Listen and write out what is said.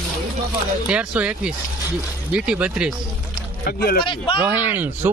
1321 BT 32 Rohini.